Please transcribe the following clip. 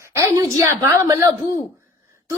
NUG က ဘာမှမလုပ်ဘူး။ သူ